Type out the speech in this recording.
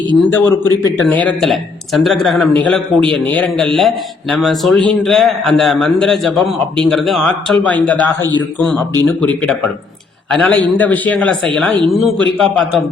இந்த ஒரு குறிப்பிட்ட நேரத்துல சந்திர கிரகணம் நிகழக்கூடிய நேரங்கள்ல நம்ம சொல்கின்ற அந்த மந்திர ஜபம் அப்படிங்கிறது ஆற்றல் வாய்ந்ததாக இருக்கும் அப்படின்னு குறிப்பிடப்படும். அதனால இந்த விஷயங்களை செய்யலாம். இன்னும் குறிப்பா பார்த்தோம்.